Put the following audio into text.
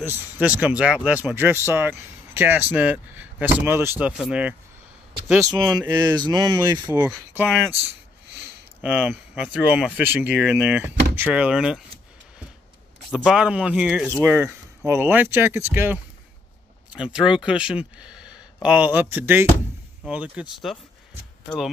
This comes out, but that's my drift sock, cast net, got some other stuff in there. This one is normally for clients. I threw all my fishing gear in there, trailer in it. The bottom one here is where all the life jackets go and throw cushion, all up to date, all the good stuff. Hello.